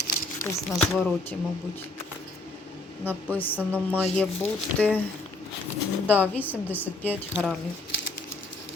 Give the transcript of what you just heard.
Десь на звороті, мабуть, написано має бути. Да, 85 грамів.